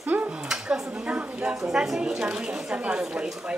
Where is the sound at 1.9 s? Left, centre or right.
Centre.